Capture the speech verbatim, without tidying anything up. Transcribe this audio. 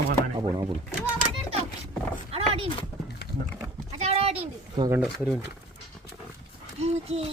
ആ പോണു, ആ പോണു. അവിടെ വടിയുണ്ട്. അച്ഛാ, അവിടെ വടിയുണ്ട്. ആ, കണ്ടു, ഒരു മിനിറ്റ്.